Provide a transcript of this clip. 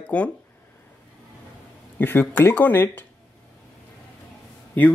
Icon. If you click on it, you